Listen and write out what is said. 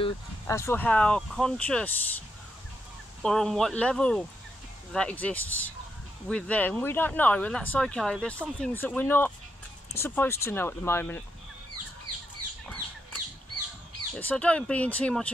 As for how conscious or on what level that exists with them, we don't know, and that's okay. There's some things that we're not supposed to know at the moment. So don't be in too much